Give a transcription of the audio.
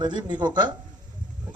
అనేది మీకు ఒక